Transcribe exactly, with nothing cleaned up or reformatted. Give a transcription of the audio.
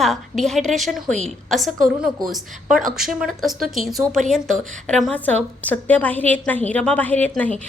Dehydration होईल, असं करू नकोस. पण अक्षय म्हणत असतो की जोपर्यंत रमाचं सत्य बाहेर येत नाही, रमा बाहेर येत नाही.